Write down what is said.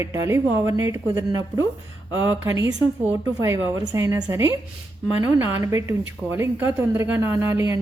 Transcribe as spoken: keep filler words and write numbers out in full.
పెట్టాలి. Over night కుదిరినప్పుడు కనీసం four to five hours అయినా సరే మనం నానబెట్టి ఉంచుకోవాలి. ఇంకా తొందరగా నానాలి.